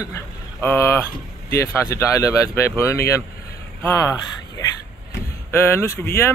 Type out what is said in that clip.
Og det er faktisk dejligt at være tilbage på øen igen. Ah, ja. Nu skal vi hjem.